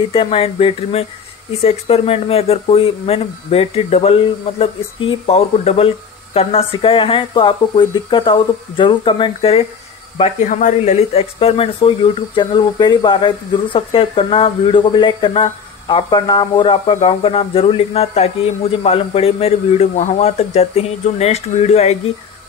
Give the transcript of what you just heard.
Lithium ion battery में इस experiment में अगर कोई मैंने बैटरी डबल मतलब इसकी पावर को डबल करना सिखाया है तो आपको कोई दिक्कत आओ तो ज़रूर कमेंट करें। बाकी हमारी Lalit experiment show YouTube channel वो पहली बार आए तो ज़रूर सब्सक्राइब करना, वीडियो को भी लाइक करना, आपका नाम और आपका गांव का नाम जरूर लिखना ताकि मुझे मालूम पड़े मेरे वीडियो वहाँ वहाँ तक जाते हैं। जो नेक्स्ट वीडियो आएगी।